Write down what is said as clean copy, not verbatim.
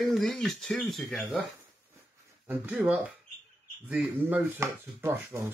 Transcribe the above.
Bring these two together and do up the motor to brushroll